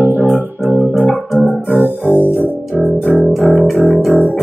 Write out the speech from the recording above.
(no speech)